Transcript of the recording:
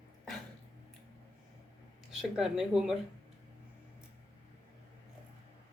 Шикарний гумор.